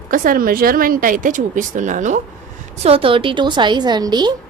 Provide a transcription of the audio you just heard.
ఒకసారి మెజర్మెంట్ అయితే చూపిస్తున్నాను. సో 32 సైజ్ అండి.